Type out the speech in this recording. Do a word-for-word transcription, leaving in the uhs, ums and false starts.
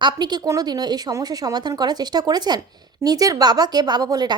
আপনি কি কোনোদিনও এই সমস্যা সমাধান করার চেষ্টা করেছেন? নিজের বাবাকে বাবা বলে।